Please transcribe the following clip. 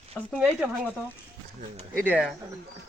আচ্ছা, তুমি এইটা ভাঙো তো। এটা।